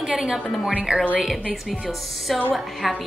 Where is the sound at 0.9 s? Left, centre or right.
Right.